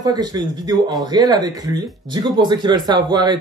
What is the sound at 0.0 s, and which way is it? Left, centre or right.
Speech, centre.